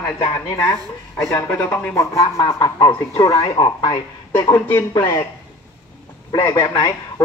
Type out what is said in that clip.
อาจารย์นี่นะ อาจารย์ก็จะต้องนิมนต์พระมาปัดเป่าสิ่งชั่วร้ายออกไป แต่คนจีนแปลก แปลกแบบไหน?